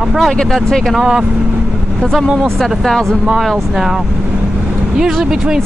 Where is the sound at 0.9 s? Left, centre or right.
Centre.